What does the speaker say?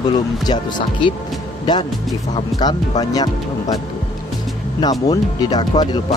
Sebelum jatuh sakit dan difahamkan banyak membantu. Namun didakwa.